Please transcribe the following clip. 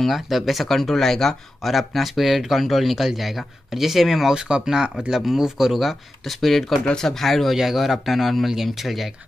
तब ऐसा कंट्रोल आएगा और अपना स्पीड कंट्रोल निकल जाएगा। और जैसे मैं माउस को अपना मतलब मूव करूँगा तो स्पीड कंट्रोल सब हाइड हो जाएगा और अपना नॉर्मल गेम चल जाएगा।